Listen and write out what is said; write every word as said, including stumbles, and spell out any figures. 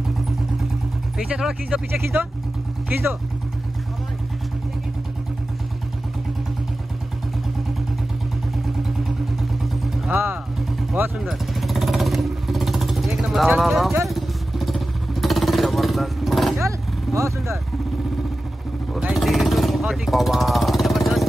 पीछे थोड़ा खींच दो, पीछे खींच दो, खींच दो। हाँ बहुत सुंदर, एक नंबर। चल चल लाओ लाओ लाओ, चल जबरदस्त भाई। चल, बहुत सुंदर। गाइस देख सकते हो बहुत ही पवार। जबरदस्त।